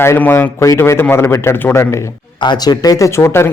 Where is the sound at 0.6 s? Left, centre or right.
Left.